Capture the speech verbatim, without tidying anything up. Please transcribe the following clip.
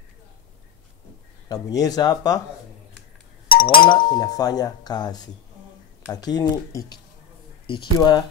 Nabonyeza hapa, unaona inafanya kazi, lakini ikiwa.